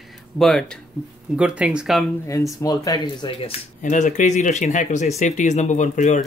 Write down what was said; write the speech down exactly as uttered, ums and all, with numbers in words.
But good things come in small packages, I guess. And as a crazy Russian hacker says, safety is number one priority.